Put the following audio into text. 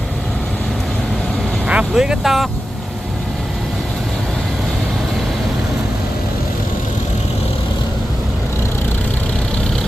เอาลุยกันต่อ